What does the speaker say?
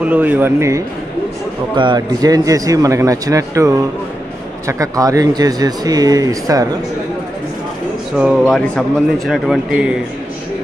ఇవన్నీ ఒక డిజైన్ చేసి మనకు నచ్చినట్టు చక్కగా కార్యం చేసేసి ఇస్తారు. సో వారికి సంబంధించినటువంటి.